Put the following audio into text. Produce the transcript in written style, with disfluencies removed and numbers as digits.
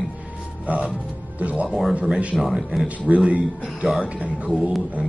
There's a lot more information on it, and it's really dark and cool and